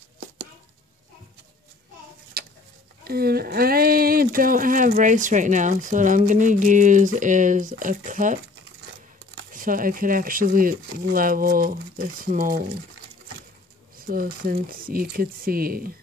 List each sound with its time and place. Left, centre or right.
2.4 s bird: right
3.0 s speech: right
13.9 s speech: right